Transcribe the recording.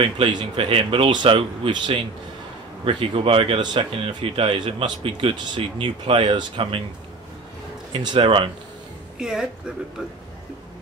Been pleasing for him, but also we've seen Ricky Korboa get a second in a few days. It must be good to see new players coming into their own. Yeah, but